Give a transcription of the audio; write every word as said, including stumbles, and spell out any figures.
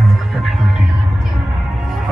Exceptional deal.